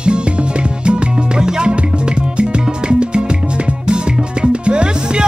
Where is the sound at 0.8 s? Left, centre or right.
Right.